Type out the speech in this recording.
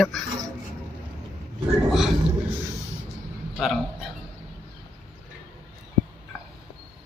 பாருங்கள்.